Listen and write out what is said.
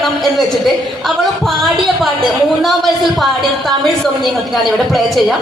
എന്ന് വെച്ചിട്ട് അവൾ പാടിയ പാട്ട്, മൂന്നാം വയസ്സിൽ പാടിയ തമിഴ് സോങ് നിങ്ങൾക്ക് ഞാൻ ഇവിടെ പ്ലേ ചെയ്യാം.